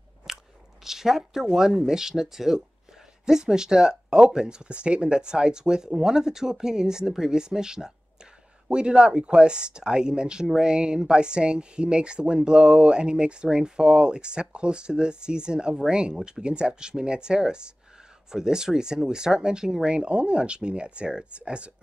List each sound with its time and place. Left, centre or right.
0.3 s biting: centre
0.8 s speech: centre; by 21.7 s right